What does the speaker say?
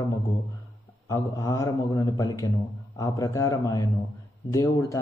ఆహారమగునని పలికెను. ఆ ప్రకారమాయెను. దేవుడు.